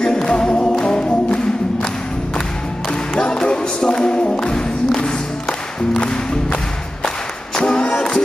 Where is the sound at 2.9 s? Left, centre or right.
Centre.